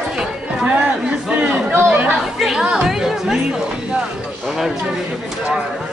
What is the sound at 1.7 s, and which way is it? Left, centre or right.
Speech, right.